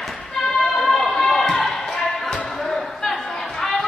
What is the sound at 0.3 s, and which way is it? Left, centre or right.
Basketball bounce, centre.